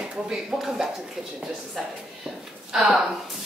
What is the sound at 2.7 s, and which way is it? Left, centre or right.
Speech, centre.